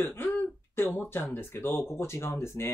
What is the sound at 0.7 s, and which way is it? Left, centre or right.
Speech, left.